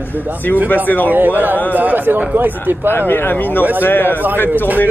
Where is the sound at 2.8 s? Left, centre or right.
Left.